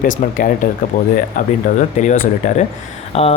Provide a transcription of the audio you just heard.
Replacement character இருக்க போகுது அப்படின்றத தெளிவாக சொல்லிட்டாரு.